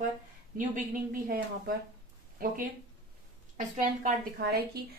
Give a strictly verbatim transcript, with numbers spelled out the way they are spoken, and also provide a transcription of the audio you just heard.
पर new beginning भी है यहाँ पर। Okay, strength card दिखा रहा है कि।